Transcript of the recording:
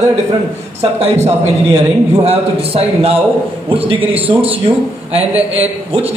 Other different subtypes of engineering. You have to decide now which degree suits you and at which.